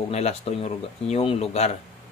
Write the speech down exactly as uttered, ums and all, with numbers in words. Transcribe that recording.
Ug lasto inyong, inyong lugar.